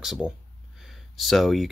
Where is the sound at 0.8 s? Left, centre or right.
Centre.